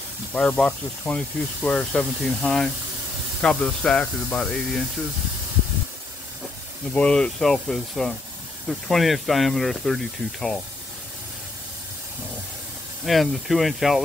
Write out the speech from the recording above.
The firebox is 22 square, 17 high. Top of the stack is about 80 inches. The boiler itself is 20-inch diameter, 32 tall. And the 2-inch outlet.